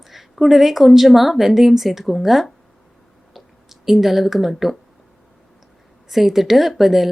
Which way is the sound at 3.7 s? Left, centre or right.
Centre.